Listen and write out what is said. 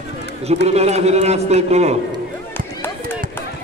Takže budeme hrát 11. kolo.